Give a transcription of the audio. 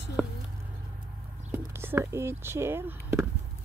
So itchy.